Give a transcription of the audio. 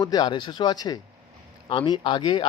মধ্যে আরএসএসও আছে? আমি আগে।